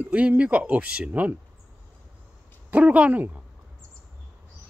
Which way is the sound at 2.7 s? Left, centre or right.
Right.